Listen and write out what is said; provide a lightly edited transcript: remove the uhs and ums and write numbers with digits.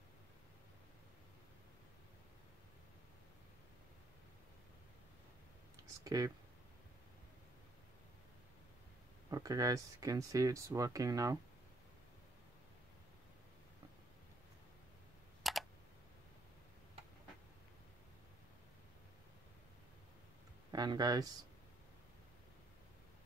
Escape. Okay guys, you can see it's working now. And guys,